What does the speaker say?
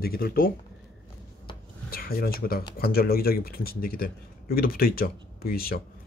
진드기들도 자, 이런 식으로 다 관절 여기저기 붙은 진드기들 여기도 붙어있죠. 보이시죠?